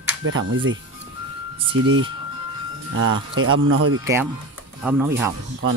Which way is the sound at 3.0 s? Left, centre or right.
Right.